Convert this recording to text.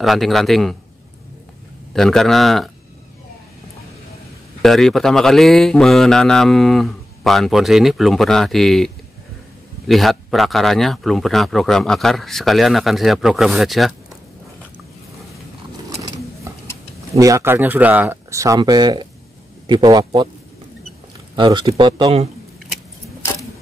ranting-ranting. Dan karena dari pertama kali menanam bahan bonsai ini belum pernah dilihat perakarannya, belum pernah program akar, sekalian akan saya program saja. Ini akarnya sudah sampai di bawah pot, harus dipotong.